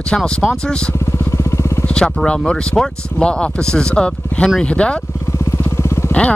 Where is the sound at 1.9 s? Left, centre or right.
Centre.